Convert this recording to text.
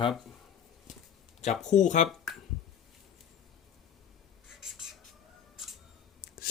ครับ จับคู่ครับ